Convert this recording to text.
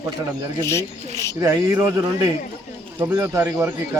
పట్టడం జరిగింది. ఇది ఈ రోజు నుండి 9వ తారీఖు వరకు.